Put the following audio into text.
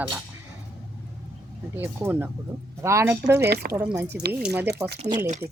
అలా అంటే ఎక్కువ ఉన్నప్పుడు, రానప్పుడు వేసుకోవడం మంచిది. ఈ మధ్య పసుపు నీళ్ళు అయితే.